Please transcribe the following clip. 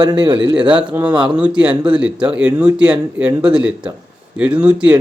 ഭരണികളിൽ യഥാക്രമം 650 litre, 880 litre, 700.